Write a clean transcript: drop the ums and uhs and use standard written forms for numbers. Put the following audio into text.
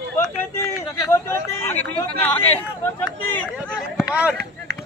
233, 234, 236।